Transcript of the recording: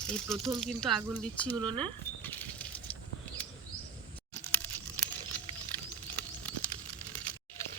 এই প্রথম কিন্তু আগুন দিচ্ছি উনুনে।